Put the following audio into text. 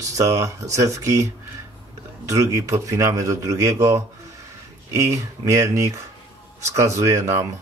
Cewki, drugi podpinamy do drugiego i miernik wskazuje nam.